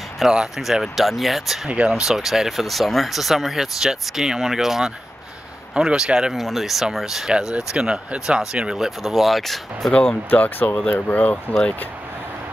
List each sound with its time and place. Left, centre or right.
0.3 s speech: centre
1.7 s speech: centre
6.3 s speech: centre
9.8 s speech: centre
10.3 s speech: left